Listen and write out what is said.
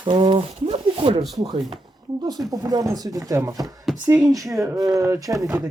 М'ятний колір, слухай, досить популярна сьогодні тема. Всі інші чайники.